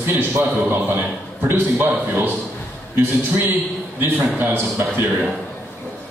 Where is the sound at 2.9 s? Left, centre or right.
Right.